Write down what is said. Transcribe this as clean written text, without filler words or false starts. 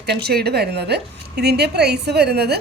Second shade വരുന്നത്. ഇതിന്റെ price വരുന്നത്